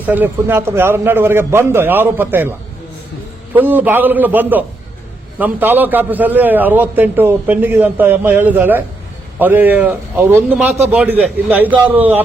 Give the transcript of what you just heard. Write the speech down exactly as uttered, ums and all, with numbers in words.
ಆಫೀಸಲ್ಲಿ ಪುಣ್ಯಾತ್ಮ ಯಾರು ಹನ್ನೆರಡುವರೆಗೆ ಬಂದು ಯಾರೂ ಪತ್ತೆ ಇಲ್ಲ. ಫುಲ್ ಬಾಗಿಲುಗಳು ಬಂದು. ನಮ್ಮ ತಾಲೂಕು ಆಫೀಸಲ್ಲಿ ಅರವತ್ತೆಂಟು ಪೆಂಡಿಂಗ್ ಇದೆ ಅಂತ ಅಮ್ಮ ಹೇಳಿದ್ದಾಳೆ. ಅವ್ರು ಅವ್ರೊಂದು ಮಾತ್ರ ಬೋರ್ಡ್ ಇದೆ ಇಲ್ಲಿ, ಐದಾರು.